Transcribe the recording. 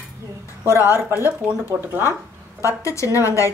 ஒரு 6 பல்லு பூண்டு போட்டுக்கலாம். 10 சின்ன வெங்காயம்.